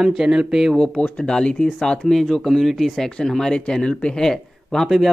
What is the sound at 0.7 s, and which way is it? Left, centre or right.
Speech, centre.